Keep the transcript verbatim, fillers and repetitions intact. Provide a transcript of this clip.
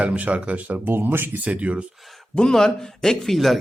Gelmiş arkadaşlar. Bulmuş ise diyoruz. Bunlar ek fiiller.